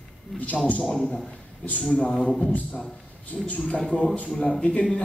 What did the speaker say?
diciamo solida, sulla robusta, sul carico, sulla determinazione.